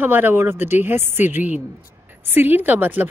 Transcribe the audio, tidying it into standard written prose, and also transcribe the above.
हमारा word of the day है serine. Serine का मतलब